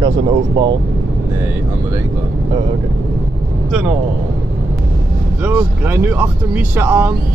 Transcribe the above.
Aan zijn oogbal. Nee, aan de wenkbrauw. Oh, oké. Tunnel. Zo, ik rijd nu achter Misha aan.